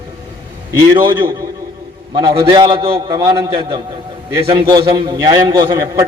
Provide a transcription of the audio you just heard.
ఈరోజు మన హృదయాలతో ప్రమాణం చేద్దాం, దేశం కోసం, న్యాయం కోసం ఎప్పటి.